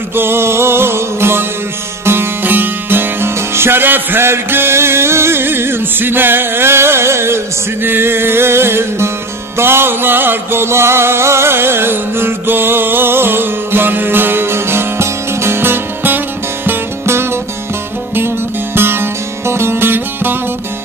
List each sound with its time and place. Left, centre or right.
0.1 s music: right